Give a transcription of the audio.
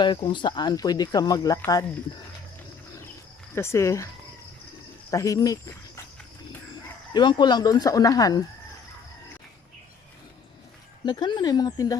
Kung saan pwede ka maglakad. Kasi tahimik. Iwan ko lang doon sa unahan. Daghan man yung mga tindahan.